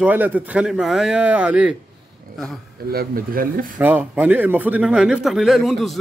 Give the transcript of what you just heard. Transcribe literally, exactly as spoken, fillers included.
سؤال هتتخانق معايا عليه. اللاب متغلف. آه يعني المفروض ان إحنا هنفتح نلاقي ال Windows.